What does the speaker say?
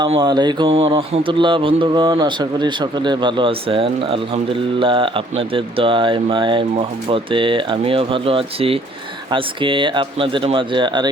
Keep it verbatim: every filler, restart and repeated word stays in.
আসসালামু আলাইকুম রহমতুল্লাহ। বন্ধুগণ, আশা করি সকলে ভালো আছেন। আলহামদুলিল্লাহ, আপনাদের দয়ায়, মায়ায়, মহব্বতে আমিও ভালো আছি। আজকে আপনাদের মাঝে আরেক।